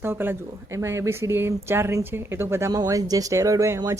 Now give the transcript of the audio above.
પહેલાં જુઓ, એમાં ABCD એમ ચાર રિંગ છે, એ તો બધામાં હોય. જે સ્ટેરોઇડ હોય એમાં.